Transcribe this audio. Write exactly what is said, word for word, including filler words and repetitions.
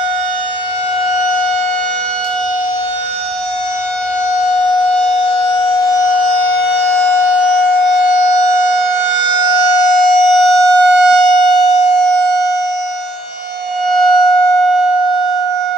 (no speech)